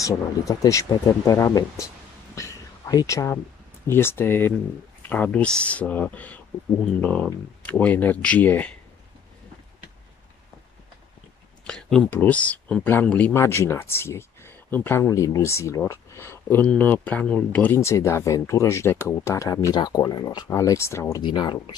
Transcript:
Personalitate și pe temperament. Aici este adus o energie în plus, în planul imaginației, în planul iluziilor, în planul dorinței de aventură și de căutarea miracolelor, al extraordinarului.